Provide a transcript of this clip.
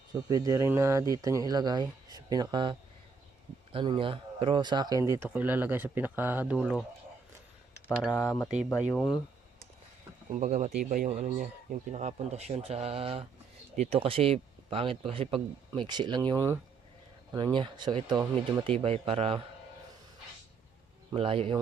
So pwede rin na dito nyo ilagay sa pinaka ano niya, pero sa akin dito ko ilalagay sa pinaka dulo para matibay yung, kumbaga matibay yung ano niya, yung pinaka pundasyon sa dito, kasi pangit pa kasi pag maiksi lang yung ano niya. So ito medyo matibay para malayo yung